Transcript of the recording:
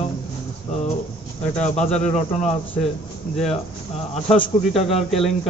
একটা বাজারে রটনা আছে যে 28 কোটি টাকার কেলেঙ্কারি।